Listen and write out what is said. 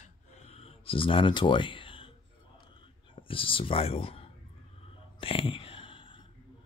This is not a toy. This is survival. Dang.